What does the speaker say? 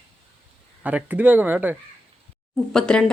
അരക്കിത് വേഗം വേട്ടെ. 32.